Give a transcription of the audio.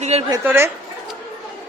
মন্দিরের ভেতরে।